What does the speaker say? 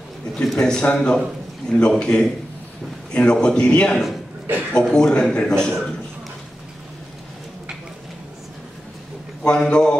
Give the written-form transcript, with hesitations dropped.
Estoy pensando en lo que en lo cotidiano ocurre entre nosotros. Cuando